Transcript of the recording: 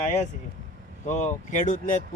આવ્યા છીએ તો ખેડૂતને જ.